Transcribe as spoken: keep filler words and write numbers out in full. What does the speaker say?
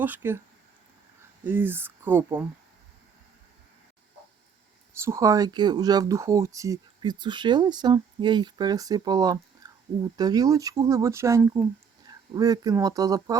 Трошки із кропом. Сухарики вже в духовці підсушилися, я їх пересипала у тарілочку глибоченьку, викинула та заправку.